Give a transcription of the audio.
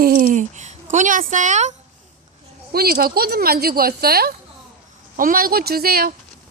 고니 왔어요? 고니가 꽃 좀 만지고 왔어요? 엄마 꽃 주세요.